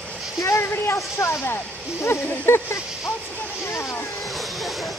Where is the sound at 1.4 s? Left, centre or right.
Left.